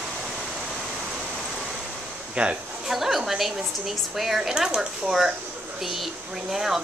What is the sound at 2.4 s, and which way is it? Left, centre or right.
Speech, right.